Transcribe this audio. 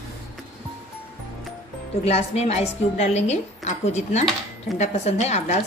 तो ग्लास में हम आइस क्यूब डाल लेंगे, आपको जितना ठंडा पसंद है आप डाल।